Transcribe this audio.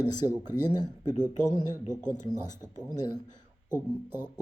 Сил України підготовлені до контрнаступу. Вони